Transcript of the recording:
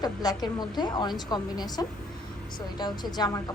এটা ব্ল্যাকের মধ্যে orange combination. So এটা হচ্ছে জামার।